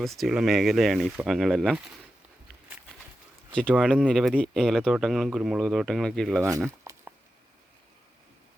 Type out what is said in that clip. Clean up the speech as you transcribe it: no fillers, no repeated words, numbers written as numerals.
കാലാവസ്ഥയുള്ള മേഖലയാണ് ഈ ഭാഗങ്ങളെല്ലാം. ചുറ്റുപാടും നിരവധി ഏലത്തോട്ടങ്ങളും കുരുമുളക് തോട്ടങ്ങളൊക്കെ ഉള്ളതാണ്.